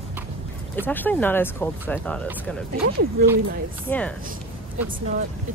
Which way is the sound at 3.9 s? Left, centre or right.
Centre.